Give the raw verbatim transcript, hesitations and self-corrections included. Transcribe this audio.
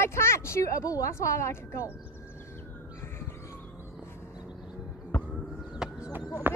I can't shoot a ball, that's why I like a goal.